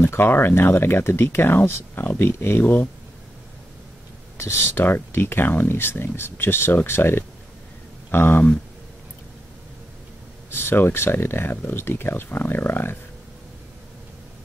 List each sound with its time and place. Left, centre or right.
0.0 s speech: left
4.4 s speech: left
10.5 s speech: left